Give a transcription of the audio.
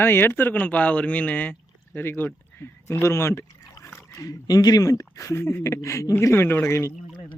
எடுத்துருக்கணும்ப்பா ஒரு மீன். Very good. Improvement, increment, increment உனக்கு இனி.